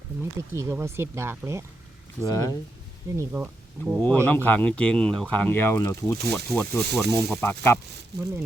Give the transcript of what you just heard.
สมัยตะกี้ก็ว่าเช็ดดากแหล้ว เว้ย เดี๋ยวนี้ก็ ถูนำข้างกางเกงแล้วข้างแอวแล้วถูทวดทวดทวดทวด มุมเข้าปากกับ เบิดเลย